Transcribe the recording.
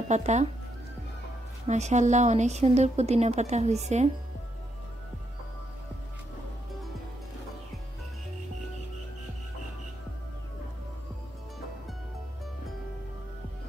পাতা মাশাআল্লাহ অনেক সুন্দর পুদিনা পাতা হয়েছে।